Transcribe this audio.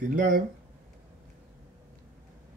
Lab.